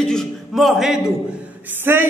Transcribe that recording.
Morrendo sem